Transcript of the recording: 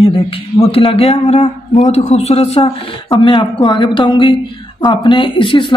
ये देखिए मोती लग गया हमारा बहुत ही खूबसूरत सा। अब मैं आपको आगे बताऊंगी, आपने इसी।